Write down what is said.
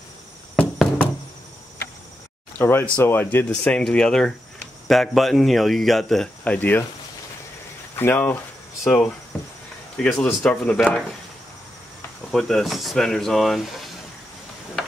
Alright, so I did the same to the other back button. You know, you got the idea. Now, so I guess I'll just start from the back. I'll put the suspenders on.